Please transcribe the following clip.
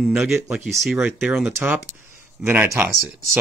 Nugget like you see right there on the top, then I toss it.